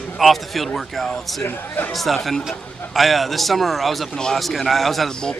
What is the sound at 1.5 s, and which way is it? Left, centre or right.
Speech, left.